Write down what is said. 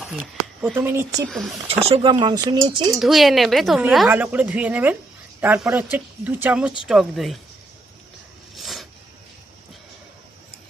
প্রথমে নিচ্ছি 600 গ্রাম মাংস নিয়েছি, ধুয়ে নেবে তোমরা, ভালো করে ধুয়ে নেবেন। তারপরে হচ্ছে 2 চামচ টক দই।